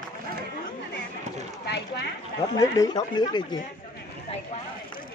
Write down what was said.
Đầy quá. Rót nước đi, rót nước đi chị. Đầy quá.